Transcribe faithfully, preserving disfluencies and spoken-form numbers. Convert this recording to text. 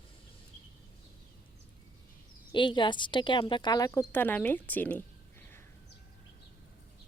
এই গাছটাকে আমরা কালাকুত্তা নামে চিনি।